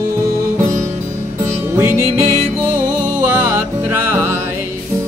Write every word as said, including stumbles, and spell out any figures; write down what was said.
O inimigo atrás.